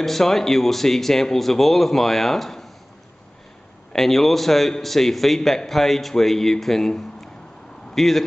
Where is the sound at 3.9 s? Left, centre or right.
Centre.